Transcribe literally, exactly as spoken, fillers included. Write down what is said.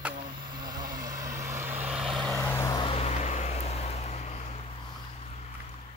Se on ihan rauhanomaisesti.